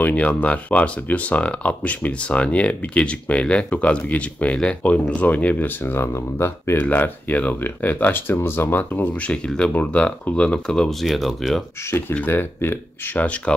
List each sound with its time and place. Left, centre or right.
0.0 s speech: left
6.8 s speech: left; by 11.6 s centre
11.9 s speech: left